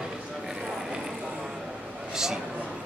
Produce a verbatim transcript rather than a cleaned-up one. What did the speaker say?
Eh, sì.